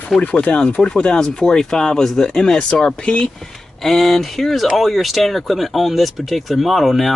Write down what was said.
44,485 was the MSRP. And here's all your standard equipment on this particular model. Now,